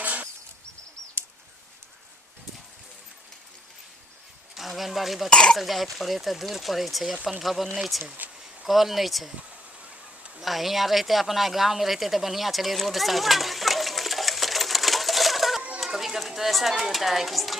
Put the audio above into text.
आंगनबाड़ी बच्चा सब जाइ पढ़े तऽ दूर पड़ै छै, अपन भवन नहि छै, कल नहि छै। आ हियाँ रहितै, अपना गाँवमे रहितै तऽ बढ़िआँ छलै, रोड साइडमे। कभी कभी तो ऐसा भी होता है कि।